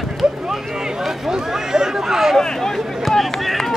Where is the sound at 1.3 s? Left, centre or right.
Centre.